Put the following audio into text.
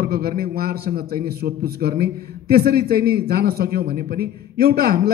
गर्ने, उहाँहरूसँग चाहिँ नि सोधपुछ गर्ने, त्यसरी चाहिँ नि जान सक्यौँ भने पनि एउटा हामीलाई।